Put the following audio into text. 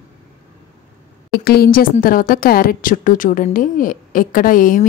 clean చేసిన తర్వాత carrot చుట్టూ చూడండి, ఎక్కడ ఏమి